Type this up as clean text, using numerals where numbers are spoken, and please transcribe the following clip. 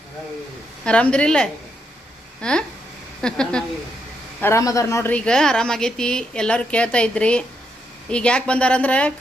ಆರಾಮದ್ರಿಲ್ಲ? ಹಾಂ, ಆರಾಮದಾರ ನೋಡ್ರಿ. ಈಗ ಆರಾಮಾಗೈತಿ. ಎಲ್ಲರೂ ಕೇಳ್ತಾ ಇದ್ರಿ. ಈಗ ಯಾಕೆ ಬಂದಾರಂದ್ರೆ.